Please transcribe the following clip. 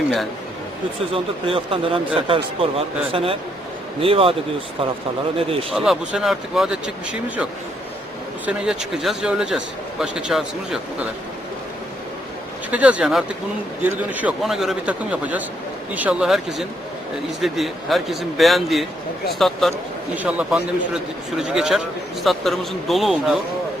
Yani. 3 sezondur playoff'tan dönen bir Sakaryaspor var. Bu sene neyi vaat ediyorsunuz taraftarlara? Ne değişecek? Valla bu sene artık vaat edecek bir şeyimiz yok. Bu sene ya çıkacağız ya öleceğiz. Başka çaresimiz yok, bu kadar. Çıkacağız yani, artık bunun geri dönüşü yok. Ona göre bir takım yapacağız. İnşallah herkesin izlediği, herkesin beğendiği statlar inşallah pandemi süreci geçer. Statlarımızın dolu olduğu,